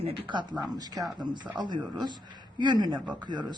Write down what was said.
Yine bir katlanmış kağıdımızı alıyoruz. Yönüne bakıyoruz.